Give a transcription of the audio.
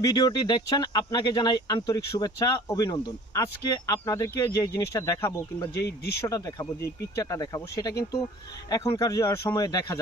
ভিডিওটি দেখছেন আপনাকে জানাই আন্তরিক শুভেচ্ছা অভিনন্দন। আজকে আপনাদেরকে যে জিনিসটা দেখাবো কিংবা যেই দৃশ্যটা দেখাবো, যেই পিকচারটা দেখাবো, সেটা কিন্তু এখনকার সময়ে দেখা যায়।